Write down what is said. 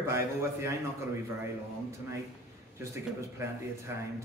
Bible with you. I'm not going to be very long tonight, just to give us plenty of time.